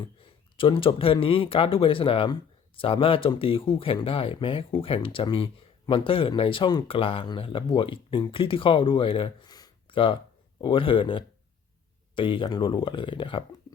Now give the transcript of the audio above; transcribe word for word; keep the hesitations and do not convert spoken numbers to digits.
จนจบ turn นี้การ์ดทุกใบในสนาม สามารถโจมตีคู่แข่งได้ แม้คู่แข่งจะมี monster ในช่องกลางนะ และบวกอีกหนึ่ง critical ด้วยนะ ก็ over turn นะ ตีกันรัวๆเลยนะครับ